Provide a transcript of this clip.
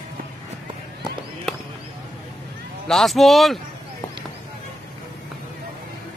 Last ball.